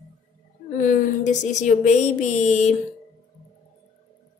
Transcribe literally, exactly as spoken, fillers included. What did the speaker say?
Mm, this is your baby.